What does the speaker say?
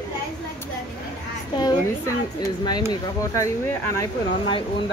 So The only thing is my makeup out of the way, and I put on my own.